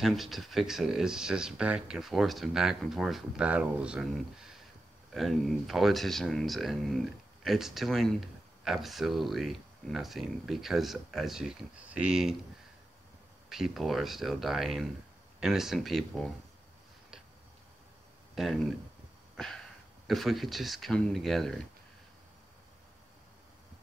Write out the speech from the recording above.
Attempt to fix it, it's just back and forth and back and forth with battles and politicians, and it's doing absolutely nothing because, as you can see, people are still dying, innocent people. And if we could just come together.